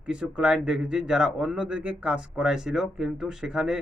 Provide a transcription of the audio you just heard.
কিছু ক্লায়েন্ট দেখেছি যারা অন্যদেরকে কাজ করাইছিল, কিন্তু সেখানে।